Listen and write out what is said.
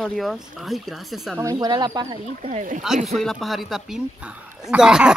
Dios. Ay, gracias, amiga. Como si fuera la pajarita. Ay, yo soy la pajarita pinta. No.